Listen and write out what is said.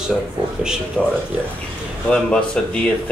Serb, popull shqiptar etj. Dhe mbase dihet.